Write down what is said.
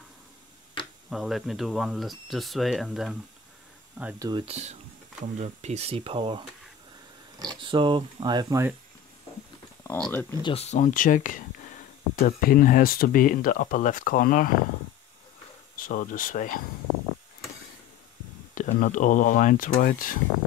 Well, let me do one this way and then I do it from the PC power. So I have my, oh, let me just uncheck. The pin has to be in the upper left corner. So this way. They're not all aligned right.